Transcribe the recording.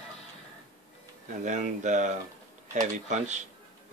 And then the heavy punch.